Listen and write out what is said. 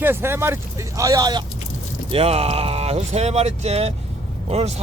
세 마리, 아야야. 야, 세 마리째. 오늘.